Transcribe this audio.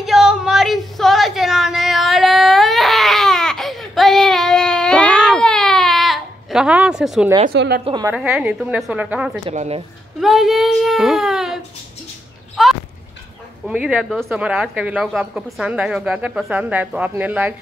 जो हमारी सोलर चलाने वाले। कहाँ से सुना है? सोलर तो हमारा है नहीं, तुमने सोलर कहाँ से चलाना है? उम्मीद है दोस्तों हमारा आज का व्लॉग आपको पसंद आया होगा। अगर पसंद आए तो आपने लाइक।